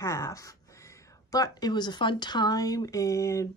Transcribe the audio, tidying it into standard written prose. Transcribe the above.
Half. But it was a fun time, and